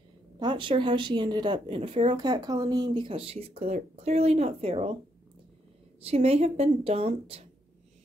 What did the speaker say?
Not sure how she ended up in a feral cat colony because she's clearly not feral. She may have been dumped.